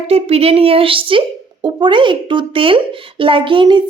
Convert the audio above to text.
একটা পিড়ে নিয়ে আসছি, উপরে একটু তেল লাগিয়ে নিচ্ছি।